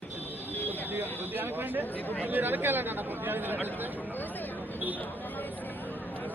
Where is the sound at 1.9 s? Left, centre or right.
Left.